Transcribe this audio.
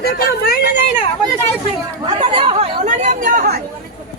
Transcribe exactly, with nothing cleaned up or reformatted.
আমাদের কোনো মাইনে দেয় না, আমাদের শুধু ভাতা দেওয়া হয়, অনারিয়াম দেওয়া হয়।